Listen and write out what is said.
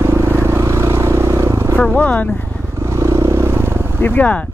For one, you've got